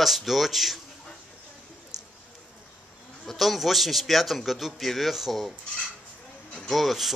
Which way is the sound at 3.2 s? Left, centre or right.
Centre.